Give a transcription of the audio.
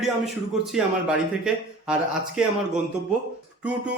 আমি শুরু করছি আমার বাড়ি থেকে, আর আজকে আমার গন্তব্য 22।